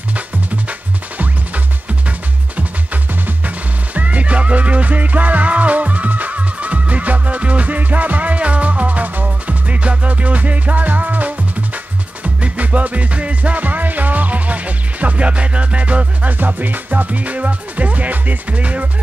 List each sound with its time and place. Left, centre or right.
0.7 s music: right